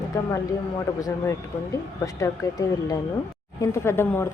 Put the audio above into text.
ఇంకా మళ్ళీ మూట భుజం పెట్టుకుని బస్ స్టాప్కి అయితే వెళ్ళాను. ఇంత పెద్ద మూట.